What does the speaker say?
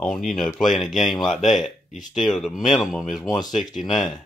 On, you know, playing a game like that. You still, the minimum is 169.